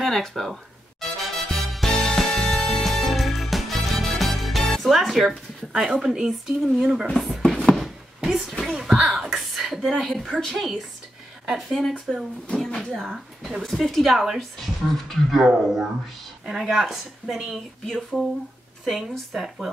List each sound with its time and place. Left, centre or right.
0.0 s speech: centre
1.2 s music: centre
1.9 s music: centre
2.8 s music: centre
5.9 s speech: centre
7.1 s speech: centre
7.4 s a sound: centre
7.8 s chopping: centre
8.7 s speech: centre
9.3 s a sound: centre
10.4 s a woman's voice: centre
13.0 s a woman's voice: centre
14.6 s a woman's voice: centre
15.4 s a woman's voice: centre